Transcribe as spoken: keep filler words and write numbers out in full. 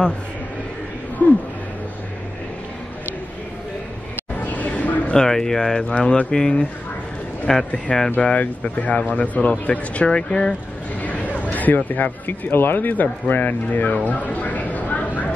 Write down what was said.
Off. Hmm. Alright, you guys, I'm looking at the handbags that they have on this little fixture right here. See what they have. I think a lot of these are brand new.